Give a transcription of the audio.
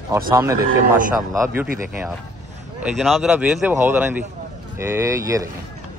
और सामने देखिए माशाअल्लाह ब्यूटी देखें आप। जनाब ज़रा वेल ते विखाओ ज़रा इंदी। ये देखें।